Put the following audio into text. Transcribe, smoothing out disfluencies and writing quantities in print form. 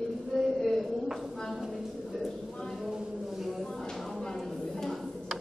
Bize oldukça merhametlidir. Yorgunluğunu vesaire anlar böyle hemen.